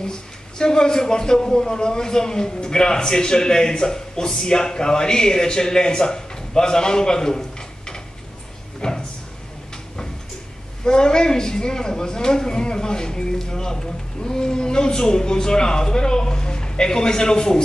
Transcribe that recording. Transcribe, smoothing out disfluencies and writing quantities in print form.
Se poi si porta buono la pensiamo pure. Grazie, eccellenza, ossia cavaliere, eccellenza. Vasamano 'o padrone. Grazie. Ma a me mi dici una cosa, ma tu non mi fai che dentro l'acqua? Non sono consorato, però è come se lo fossi.